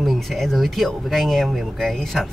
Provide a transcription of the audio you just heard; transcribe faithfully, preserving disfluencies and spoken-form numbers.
Mình sẽ giới thiệu với các anh em về một cái sản